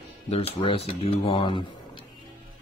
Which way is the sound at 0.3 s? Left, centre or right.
Left.